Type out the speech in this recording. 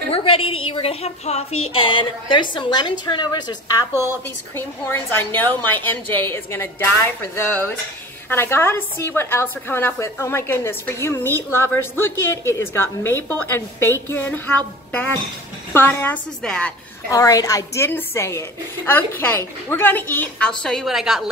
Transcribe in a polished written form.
We're ready to eat. We're gonna have coffee, and there's some lemon turnovers. There's apple, these cream horns. I know my MJ is gonna die for those. And I gotta see what else we're coming up with. Oh my goodness, for you meat lovers, look it. It has got maple and bacon. How bad butt ass is that? All right, I didn't say it. Okay, we're gonna eat. I'll show you what I got.